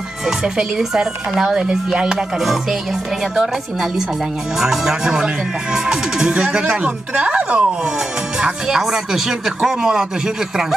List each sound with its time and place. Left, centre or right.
0.4 s speech: centre
8.4 s speech: centre